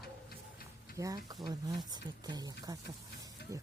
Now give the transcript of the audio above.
Як вона цвіте, яка то.